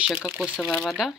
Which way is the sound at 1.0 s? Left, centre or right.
Centre.